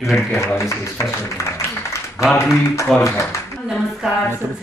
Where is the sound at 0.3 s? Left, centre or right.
Left.